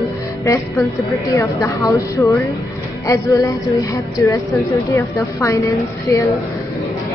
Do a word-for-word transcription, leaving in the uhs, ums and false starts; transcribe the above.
Responsibility of the household, as well as we have to responsibility of the financial.